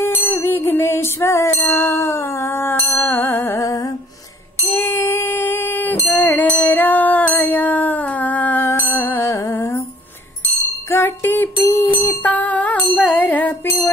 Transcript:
विघ्नेश्वरा, हे गणराया. कटी पीतांबर.